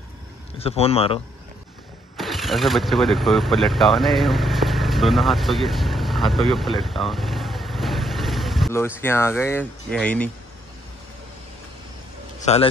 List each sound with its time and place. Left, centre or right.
0.6 s speech: left
2.1 s speech: centre
12.5 s speech: left